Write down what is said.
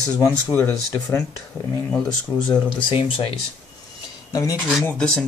This is one screw that is different. Remaining all the screws are of the same size. Now we need to remove this.